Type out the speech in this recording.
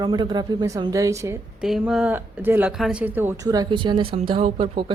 Chromatography મેં સમજાવી છે, તેમાં જે લખાણ છે તે ઓછું રાખ્યું છે અને સમજાવવા ઉપર ફોકસ.